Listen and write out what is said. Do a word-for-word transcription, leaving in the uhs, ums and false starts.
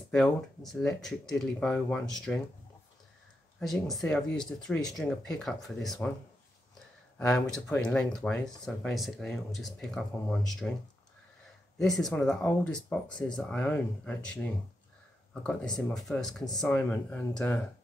Build. It's electric diddley bow, one string. As you can see, I've used a three stringer pickup for this one, um, which I put in lengthways, so basically it will just pick up on one string. This is one of the oldest boxes that I own, actually. I got this in my first consignment, and uh,